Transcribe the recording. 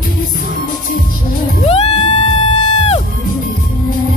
Woo!